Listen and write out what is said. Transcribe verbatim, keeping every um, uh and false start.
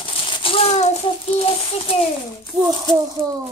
Whoa, Sophia stickers. Whoa.